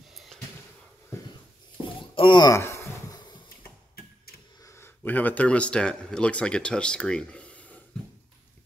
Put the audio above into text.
We have a thermostat. It looks like a touch screen.